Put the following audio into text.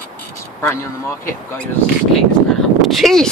It's brand new on the market. We've got yours cakes now. Jeez!